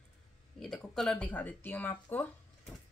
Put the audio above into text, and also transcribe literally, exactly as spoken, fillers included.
ये देखो कलर दिखा देती हूँ मैं आपको।